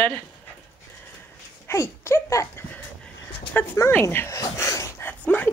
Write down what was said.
Hey, get that. That's mine. That's my